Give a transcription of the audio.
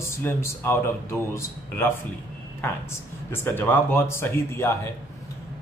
Muslims out of those roughly? Thanks. इसका जवाब बहुत सही दिया है।